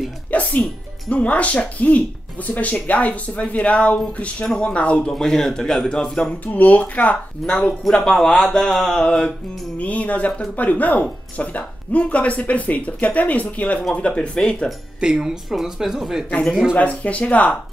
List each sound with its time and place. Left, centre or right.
0.3 s speech: left
5.0 s a man's voice: centre
6.4 s speech: left
7.9 s speech: centre
8.9 s a man's voice: centre
9.8 s speech: left
15.0 s speech: centre
16.7 s speech: left